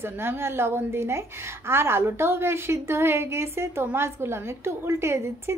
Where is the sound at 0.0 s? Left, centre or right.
Right.